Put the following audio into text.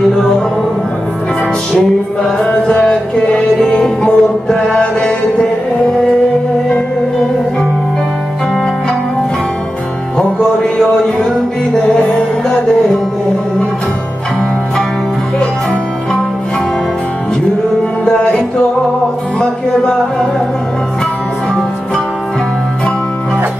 の島酒にもたれて、誇りを指で撫でて、緩んだ糸を巻けば。